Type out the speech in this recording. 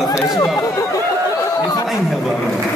Een feestje bouwen. In ieder geval één heel belangrijk.